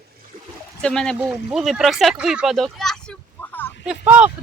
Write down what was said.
Це в мене були про всяк випадок. Ти впав?